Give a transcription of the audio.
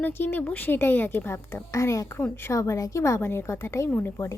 কি নেব সেটাই আগে ভাবতাম, আর এখন সবার আগে বাবানের কথাটাই মনে পড়ে।